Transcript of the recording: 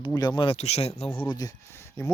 Буля, в мене тут ще на вгороді і.